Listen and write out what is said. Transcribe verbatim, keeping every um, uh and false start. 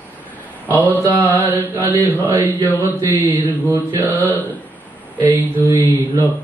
অবতার কালে হয় জগতের গোচর, এই দুই লক্ষ।